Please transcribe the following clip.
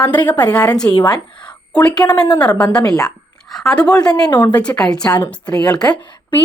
താന്ത്രിക പരിഹാരം ചെയ്യുവാൻ കുളിക്കണമെന്ന് നിർബന്ധമില്ല. അതുപോലെ തന്നെ നോൺ വെജ് കഴിച്ചാലും സ്ത്രീകൾക്ക്.